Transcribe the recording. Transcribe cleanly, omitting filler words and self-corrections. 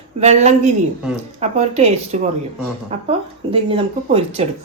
വെള്ളം കിനിയും, അപ്പോൾ ഒരു ടേസ്റ്റ് കുറയും. അപ്പോൾ ഇതിനി നമുക്ക് പൊരിച്ചെടുക്കാം.